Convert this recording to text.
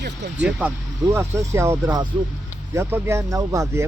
Wie pan, była sesja od razu, ja to miałem na uwadze.